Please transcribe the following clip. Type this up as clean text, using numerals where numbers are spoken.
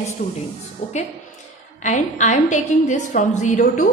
students. Okay, and I am taking this from 0 to